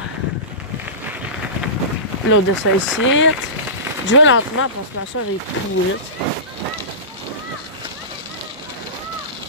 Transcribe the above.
L'autre de ça ici. Je vais lentement parce que ma soeur est pourrite.